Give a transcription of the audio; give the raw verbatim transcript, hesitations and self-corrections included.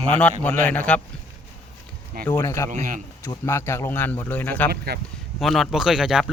หัวน็อตหมดเลยนะครับ ดูนะครับ โรงงาน จุด mark จากโรงงานหมดเลยนะครับ ครบหมดครับ หัวน็อตบ่เคยขยับ